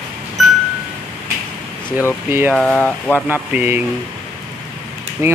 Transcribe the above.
Silvia warna pink. Ini.